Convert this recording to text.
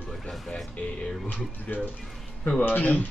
Like that back A air move. Yeah. Who, him?